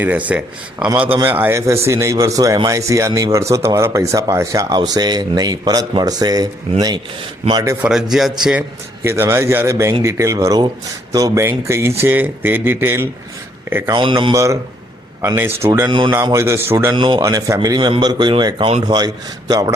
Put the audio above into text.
રહેશે. આમાં તમે આઈએફએસસી નહીં ભરશો, એમઆઈસીઆર નહીં ભરશો, તમારા પૈસા પાછા આવશે નહીં, પરત મળશે નહીં. માટે ફરજિયાત છે કે તમે જ્યારે બેંક ડિટેલ ભરો તો બેંક કઈ છે તે detail, account number અને સ્ટુડન્ટનું નામ હોય તો સ્ટુડન્ટનું અને ફેમિલી મેમ્બર કોઈનું એકાઉન્ટ હોય તો આપણા.